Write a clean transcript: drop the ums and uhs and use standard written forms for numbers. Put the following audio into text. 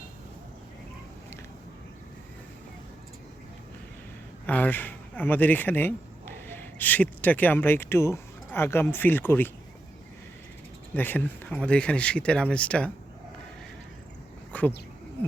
আর আমাদের এখানে শীতটাকে আমরা একটু আগাম ফিল করি। দেখেন আমাদের এখানে শীতের আমেজটা খুব।